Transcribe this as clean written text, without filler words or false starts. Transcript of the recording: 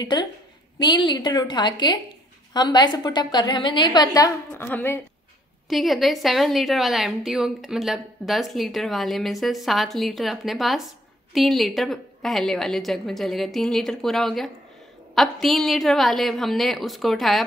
3 litre उठा के हम ऐसे पुटअप कर रहे हैं, हमें नहीं पता हमें, ठीक है। तो ये 7 लीटर वाला एम्प्टी हो, मतलब 10 लीटर वाले में से 7 लीटर अपने पास, 3 लीटर पहले वाले जग में चले गए, 3 लीटर पूरा हो गया। अब 3 लीटर वाले हमने उसको उठाया।